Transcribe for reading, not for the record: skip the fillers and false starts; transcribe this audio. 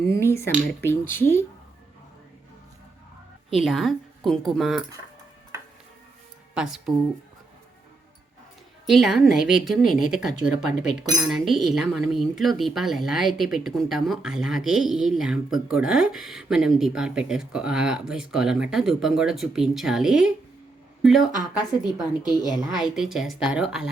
అన్నీ సమర్పించి ఇలా కుంకుమ, పసుపు, ఇలా నైవేద్యం నేనైతే ఖర్జూర పండు పెట్టుకున్నానండి. ఇలా మనం ఇంట్లో దీపాలు ఎలా అయితే పెట్టుకుంటామో అలాగే ఈ ల్యాంప్కి కూడా మనం దీపాలు వేసుకోవాలన్నమాట. ధూపం కూడా చూపించాలి. లో ఆకాశ దీపానికి ఎలా అయితే చేస్తారో అలా.